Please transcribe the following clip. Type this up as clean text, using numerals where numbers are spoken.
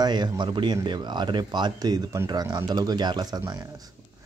மறுபடியும் என்னுடைய ஆர்டரே பார்த்து இது பண்ணுறாங்க. அந்தளவுக்கு கேர்லெஸ்ஸாக இருந்தாங்க.